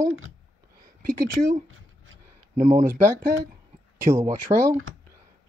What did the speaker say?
Pikachu, Nemona's Backpack, Kilowattrel,